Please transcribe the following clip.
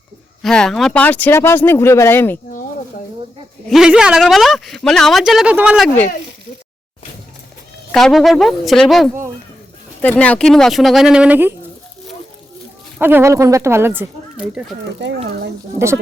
হ্যাঁ, আমার পার্স ছেঁড়া পার্স নিয়ে ঘুরে বেড়াই আমি। কি হয়েছে? আলাদা করে বলো, মানে আমার যা লাগবে তোমার লাগবে। কার বউ করবো? ছেলের বউ? তা নাও, কি নেবো? সোনা গয়না নেবে নাকি? ওকে বলো, কোন ব্যাগটা ভালো লাগছে? দেশের।